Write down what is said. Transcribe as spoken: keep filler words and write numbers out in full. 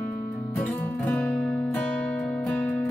(no speech)